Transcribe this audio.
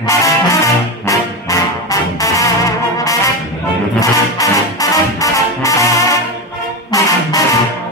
(no speech)